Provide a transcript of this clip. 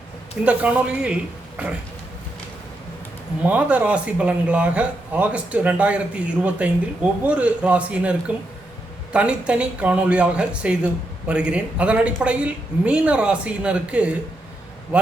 இந்த காணொலியில் மாத ராசி பலன்களாக ஆகஸ்ட் 2025 ஒவ்வொரு ராசியினருக்கும் தனித்தனி காணொலியாக செய்து வருகிறேன். அதன் அடிப்படையில் மீன ராசியினருக்கு.